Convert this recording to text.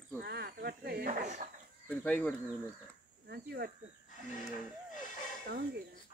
కొద్ది పైకి పడుతుంది. మంచిగా పట్టుకో.